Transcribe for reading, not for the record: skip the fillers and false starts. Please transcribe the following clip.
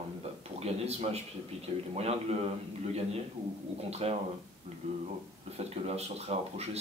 Pour gagner ce match, puis qui a eu les moyens de le gagner, ou au contraire, le fait que le Havre soit très rapproché,